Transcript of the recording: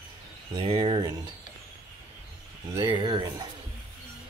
There and there and.